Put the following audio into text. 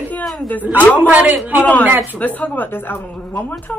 This album, leave them natural. Let's talk about this album one more time.